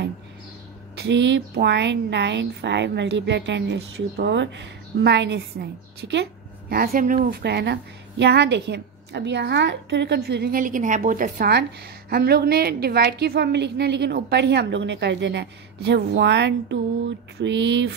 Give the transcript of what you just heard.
3.95 multiply 10 raise to power -9। ठीक है, यहाँ से हमने मूव करा ना। यहाँ देखें, अब यहाँ थोड़ी कंफ्यूजिंग है लेकिन है बहुत आसान। हम लोग ने डिवाइड की फॉर्म में लिखना है, लेकिन ऊपर ही हम लोग ने कर देना है। जैसे 1 2 3।